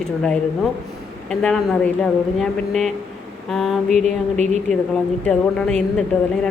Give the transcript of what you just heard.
ണ്ടായിരുന്നു. എന്താണെന്നറിയില്ല. അതുകൊണ്ട് ഞാൻ പിന്നെ വീഡിയോ അങ്ങ് ഡിലീറ്റ് ചെയ്ത് കളഞ്ഞിട്ട് അതുകൊണ്ടാണ് ഇന്നിട്ടത്. അല്ലെങ്കിൽ.